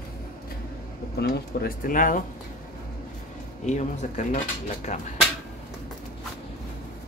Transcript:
Lo ponemos por este lado y vamos a sacar la cámara.